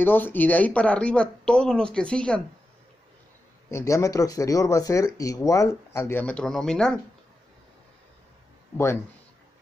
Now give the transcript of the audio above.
Y de ahí para arriba todos los que sigan. El diámetro exterior va a ser igual al diámetro nominal. Bueno.